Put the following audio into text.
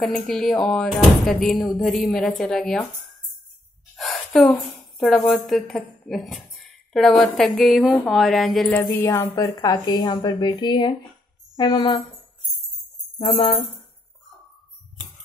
करने के लिए और आज का दिन उधर ही मेरा चला गया, तो थोड़ा बहुत थक गई हूँ। और एंजल अभी यहाँ पर खा के यहाँ पर बैठी है। है मामा, मामा।